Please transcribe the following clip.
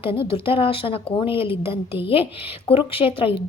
ಆತನು ಧೃತರಾಷ್ಟ್ರನ ಕೋಣೆಯಲ್ಲಿದ್ದಂತೆಯೇ ಕುರುಕ್ಷೇತ್ರ.